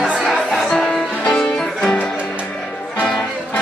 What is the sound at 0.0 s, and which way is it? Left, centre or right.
Music, centre.